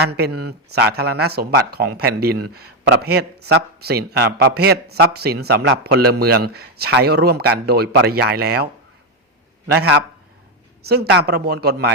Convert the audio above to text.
อันเป็นสาธารณสมบัติของแผ่นดินประเภททรัพย์สินสำหรับพลเมืองใช้ร่วมกันโดยปริยายแล้ว นะครับ ซึ่งตามประมวลกฎหมาย